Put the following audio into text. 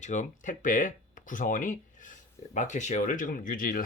지금 택배 구성원이 마켓 쉐어를 지금 유지를.